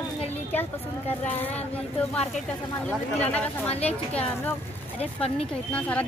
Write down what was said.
मेरे लिए क्या पसंद कर रहा है। अभी तो मार्केट का सामान, किराना का सामान ले चुके हैं हम लोग। अरे पन्नी का इतना सारा।